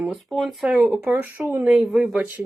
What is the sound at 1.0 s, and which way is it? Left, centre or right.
Speech, right.